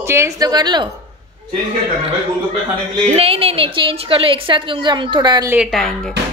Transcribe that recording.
Change तो कर लो। Change क्या करना है भाई, गोलगप्पे खाने के लिए? नहीं नहीं नहीं, चेंज कर लो एक साथ, क्योंकि हम थोड़ा लेट आएंगे।